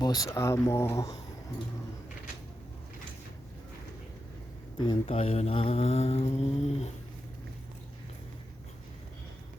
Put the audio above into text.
Boss Amo. Tingin tayo ng